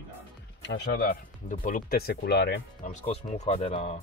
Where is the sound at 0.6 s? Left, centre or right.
Left.